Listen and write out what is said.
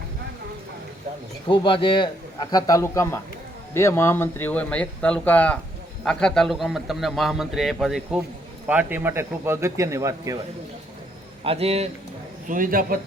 ખૂબ આજે આખા તાલુકામાં બે મહામંત્રી હોય, એમાં એક તાલુકા આખા તાલુકામાં તમને મહામંત્રી આપ્યા છે. ખૂબ પાર્ટી માટે ખૂબ અગત્યની વાત કહેવાય. આજે સુવિધા.